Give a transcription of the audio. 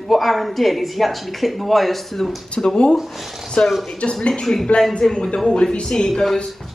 What Aaron did is he actually clipped the wires to the wall, so it just literally blends in with the wall. If you see, it goes.